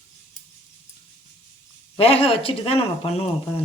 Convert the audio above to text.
வேக வச்சுட்டு தான் நம்ம பண்ணுவோம். அப்போ தான்.